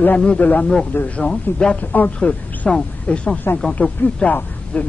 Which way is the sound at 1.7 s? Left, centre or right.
Left.